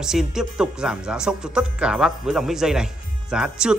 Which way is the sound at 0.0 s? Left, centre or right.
Centre.